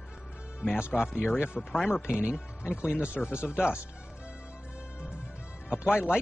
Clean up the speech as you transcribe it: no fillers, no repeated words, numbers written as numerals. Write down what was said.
Mask off the area for primer painting and clean the surface of dust. Apply light